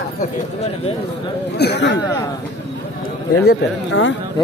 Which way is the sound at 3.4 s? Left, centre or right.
Left.